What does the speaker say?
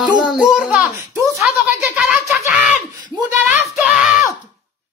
Tu kurva, tu savorenge kana čaklen, mudarav tut!